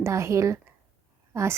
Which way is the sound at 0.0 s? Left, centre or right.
Right.